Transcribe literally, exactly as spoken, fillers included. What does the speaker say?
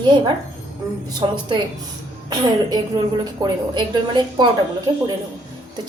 দিয়ে এবার সমস্ত এগ রোলগুলোকে করে নেবো। এগ রোল মানে পরোটাগুলোকে করে নেবো। তো।